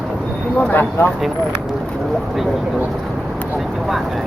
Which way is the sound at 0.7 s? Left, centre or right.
Left.